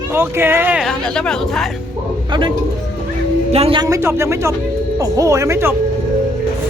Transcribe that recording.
โอเคอ่ะเดี๋ยวเริ่มแบบสุดท้ายแป๊บนึง ยังไม่จบยังไม่จบ โอ้โห ยังไม่จบ